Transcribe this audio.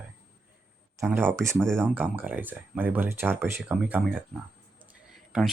चांगल्या ऑफिसमध्ये जाऊन काम करायचं आहे. मध्ये भले चार पैसे कमी का मिळत ना, कारण.